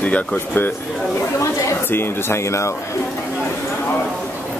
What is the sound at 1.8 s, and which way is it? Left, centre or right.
Speech, left.